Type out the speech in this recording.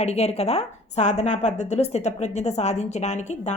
అడిగారు కదా, సాధనా పద్ధతులు స్థితప్రజ్ఞత సాధించడానికి.